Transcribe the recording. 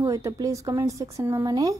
હોય તો please comment સેક્શનમાં મને.